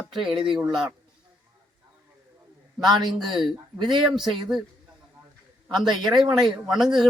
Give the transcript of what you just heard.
எழுதியுள்ளார். நான் இங்கு விஜயம் செய்து அந்த இறைவனை வணங்குகின்ற.